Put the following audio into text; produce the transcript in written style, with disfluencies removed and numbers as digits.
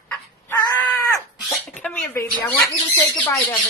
Come here, baby. I want you to say goodbye to everybody.